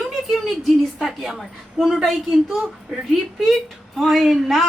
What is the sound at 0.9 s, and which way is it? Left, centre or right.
A woman's voice, centre.